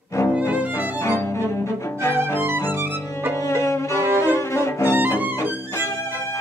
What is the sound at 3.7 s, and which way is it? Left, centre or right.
Music, left.